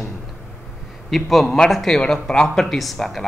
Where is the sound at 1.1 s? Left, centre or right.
Centre.